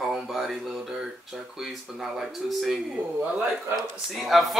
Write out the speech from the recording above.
Homebody, Lil Durk, Jacquees, but not like too singy. Ooh, I see. I